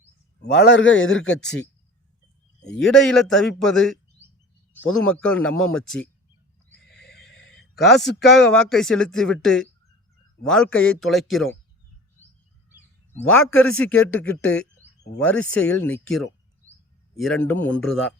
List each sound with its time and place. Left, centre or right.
0.4 s a man's voice: left
2.6 s a man's voice: left
2.8 s speech: centre
6.9 s neigh: left
7.3 s a sound: left
7.8 s speech: centre
13.6 s speech: centre